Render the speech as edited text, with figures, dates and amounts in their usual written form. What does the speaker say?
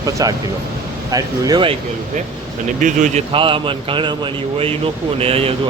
50 kilo આટલું લેવાઈ ગયેલું છે. અને બીજું જે થાળામાં ને ઘાણામાં ને હોય એ નોખું. અને અહીંયા જો.